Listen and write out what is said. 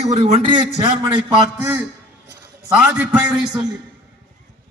ஒரு ஒன்றிய சேர்மனை பார்த்து சாதி பெயரை சொல்லி.